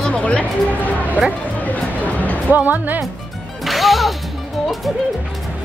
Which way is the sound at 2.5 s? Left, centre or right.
Right.